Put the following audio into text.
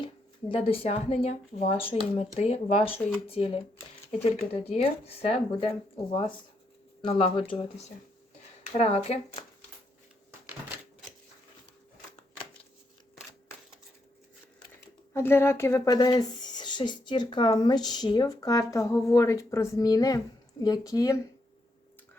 Для досягнення вашої мети, вашої цілі. І тільки тоді все буде у вас налагоджуватися. Раки. А для раків випадає шестірка мечів. Карта говорить про зміни, які